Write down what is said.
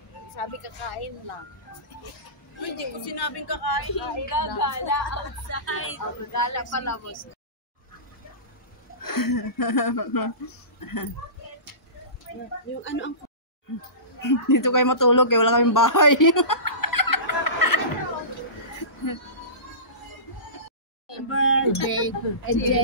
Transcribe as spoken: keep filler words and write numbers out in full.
Sabi kakain lang. Hindi ko sinabing kakain. Gagala outside. Oh, gagala pala, boss. Yung ano ang Dito kayo matulog, kaya wala kaming bahay. Birthday. And.